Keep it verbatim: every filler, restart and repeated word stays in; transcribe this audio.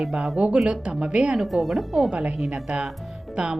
బాగోగులు తమవే అనుకోవడం ఓ బలహీనత. తాము.